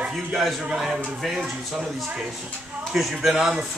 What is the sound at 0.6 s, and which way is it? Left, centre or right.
Speech, centre.